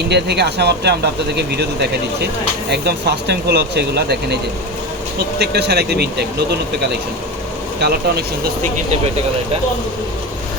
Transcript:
India থেকে আসা মাত্র আমরা আপনাদেরকে ভিডিওতে দেখা দিচ্ছি, একদম ফার্স্ট টাইম খোলা হচ্ছে এগুলো। দেখেন এই যে প্রত্যেকটা শাড়ি একদম ইনটেক, নতুনত্ব কালেকশন। কালারটা অনেক সুন্দর, সি গ্রিন টাইপের একটা কালার এটা।